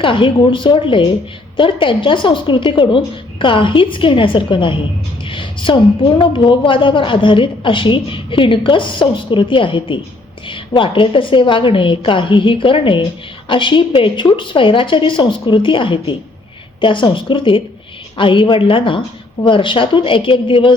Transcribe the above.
काही गुण सोडले तर त्यांच्या संस्कृतीकडून काहीच घेण्यासारखं नाही. संपूर्ण भोगवादावर आधारित अशी हिणकस संस्कृती आहे ती. वाटेल तसे वागणे, काहीही करणे अशी बेछूट स्वैराचारी संस्कृती आहे ती. त्या संस्कृतीत आईवडिलांना वर्षातून एक एक दिवस.